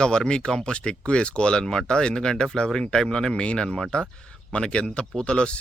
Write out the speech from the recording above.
Vermi compost ఎక్కువ వేసుకోవాలన్నమాట. ఎందుకంటే ఫ్లవరింగ్ టైంలోనే మెయిన్ అనమాట. మనకి ఎంత పూతలో.